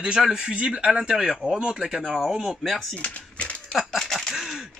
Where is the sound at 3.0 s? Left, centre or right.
Left.